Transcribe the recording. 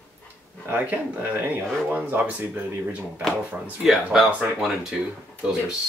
I can't. Any other ones? Obviously, the original Battlefronts. Yeah, Battlefront 1 and 2. Those are.